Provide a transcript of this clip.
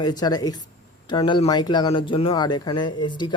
এছাড়া external mic লাগানোর জন্য, আর এখানে এসডি।